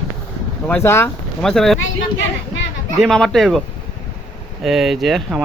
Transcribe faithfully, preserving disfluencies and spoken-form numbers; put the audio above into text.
রুমাইসা, রুমাইসা, ডিম আমারটাই হইব। এই যে আমার।